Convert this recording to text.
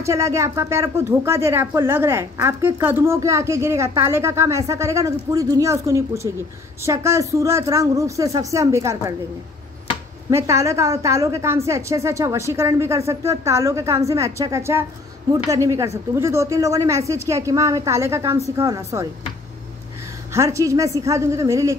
चला गया, आपका प्यार आपको धोखा दे रहा है, आपको लग रहा है आपके कदमों के आके गिरेगा। ताले का काम ऐसा करेगा ना कि पूरी दुनिया उसको नहीं पूछेगी। शक्ल सूरत रंग रूप से सबसे हम बेकार कर देंगे। मैं तालों के काम से अच्छे से अच्छा वशीकरण भी कर सकती हूँ और तालों के काम से मैं अच्छा का अच्छा मूड करने भी कर सकती हूँ। मुझे 2-3 लोगों ने मैसेज किया कि माँ हमें ताले का काम सिखाओ ना। सॉरी, हर चीज़ मैं सिखा दूंगी तो मेरे लिए।